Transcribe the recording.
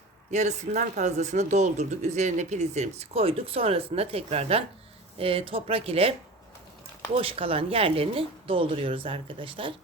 Yarısından fazlasını doldurduk. Üzerine filizlerimizi koyduk. Sonrasında tekrardan toprak ile boş kalan yerlerini dolduruyoruz arkadaşlar.